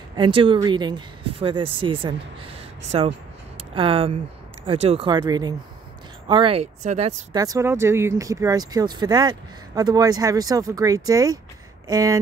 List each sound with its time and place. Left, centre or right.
0.1 s speech: right
7.3 s speech: centre